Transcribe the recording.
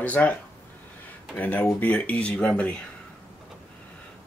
Is that? And that will be an easy remedy.